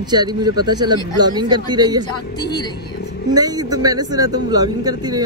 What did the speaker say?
बेचारी मुझे पता चला ब्लॉगिंग करती रही है। जागती ही रही है। नहीं तो मैंने सुना तुम ब्लॉगिंग करती रही।